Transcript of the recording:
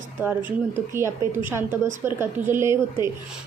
अर्जुन म्हणतो की यापे तू शांत बस बरं का, तुझं लय होतंय.